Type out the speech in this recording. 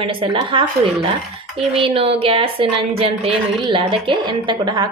ಮೆಣಸೆಲ್ಲ ಹಾಕುವುದಿಲ್ಲ. ಈ ಮೀನು ಗ್ಯಾಸ್ ನಂಜಂತ ಏನು ಇಲ್ಲ, ಅದಕ್ಕೆ ಎಂತ ಕೂಡ.